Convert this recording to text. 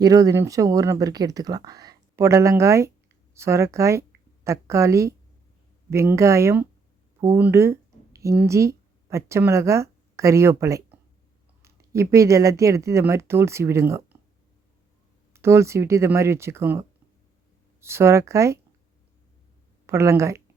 20 நிமிஷம் ஊறின பிறகு எடுத்துக்கலாம். புடலங்காய், சொரக்காய், தக்காளி, வெங்காயம், பூண்டு, இஞ்சி, பச்சை மிளகாய், கறிவேப்பிலை. இப்போ இது எல்லாத்தையும் எடுத்து இதை மாதிரி தோல் சீவிடுங்க. தோல் சீவிட்டு இதை மாதிரி வச்சுக்கோங்க. சொரக்காய், புடலங்காய்.